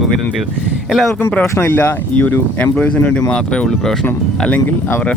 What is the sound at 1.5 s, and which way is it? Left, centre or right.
Speech, left.